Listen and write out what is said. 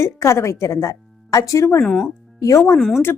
கதவை திறந்தார். அச்சிறுவனோ யோவான் 3.